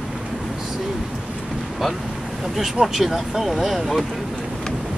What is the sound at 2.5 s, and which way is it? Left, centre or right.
Speech, centre.